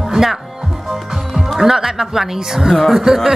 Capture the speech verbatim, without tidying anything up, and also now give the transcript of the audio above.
No. Not like my granny's. No.